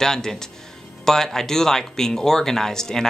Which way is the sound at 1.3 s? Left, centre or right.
Centre.